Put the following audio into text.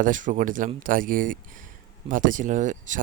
শুরু করে দিলাম। তো আজকে ভাতে ছিল।